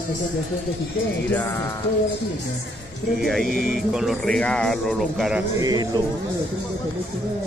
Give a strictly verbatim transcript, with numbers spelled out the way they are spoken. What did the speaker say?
Mira, y ahí con los regalos, los caramelos.